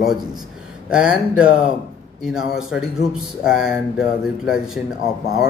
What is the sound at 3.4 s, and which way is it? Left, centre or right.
Speech, centre.